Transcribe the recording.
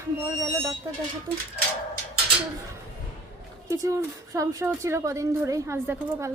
বর গেল ডাক্তার দেখাতে, কিছু সমস্যা হচ্ছিল কদিন ধরেই, আজ দেখাবো কাল।